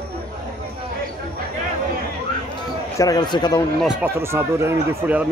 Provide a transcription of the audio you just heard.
Quero agradecer a cada um dos nossos patrocinadores, MD Furiela.